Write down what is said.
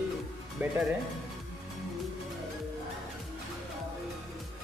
Better है।